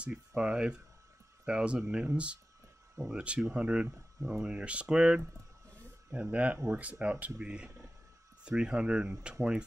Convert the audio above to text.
65,000 newtons over the 200 millimeters squared, and that works out to be 324.